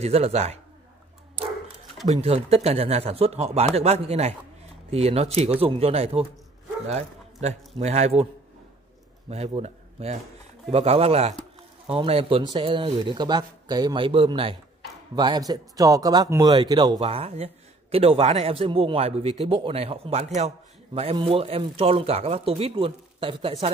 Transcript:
Thì rất là dài. Bình thường tất cả nhà sản xuất họ bán cho các bác những cái này thì nó chỉ có dùng cho này thôi. Đấy, đây 12V. 12V ạ, 12. Thì báo cáo bác là hôm nay em Tuấn sẽ gửi đến các bác cái máy bơm này và em sẽ cho các bác 10 cái đầu vá nhé. Cái đầu vá này em sẽ mua ngoài bởi vì cái bộ này họ không bán theo, mà em mua em cho luôn cả các bác tô vít luôn. Tại sao?